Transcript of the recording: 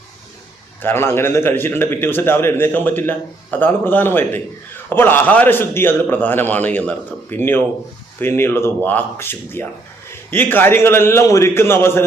കാരണം അങ്ങനെ ഒന്നും കഴിച്ചിട്ടുണ്ടെങ്കിൽ പിറ്റേ ദിവസം രാവിലെ എഴുന്നേക്കാൻ പറ്റില്ല. അതാണ് പ്രധാനമായിട്ട്. അപ്പോൾ ആഹാരശുദ്ധി അതിൽ പ്രധാനമാണ് എന്നർത്ഥം. പിന്നെയുള്ളത് വാക്ശുദ്ധിയാണ്. ഈ കാര്യങ്ങളെല്ലാം ഒരുക്കുന്ന അവസരത്തിൽ.